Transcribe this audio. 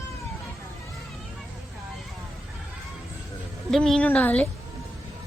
ഇത് മീനുണ്ടാവല്ലേ?